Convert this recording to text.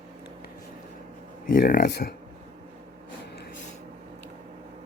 일어나서.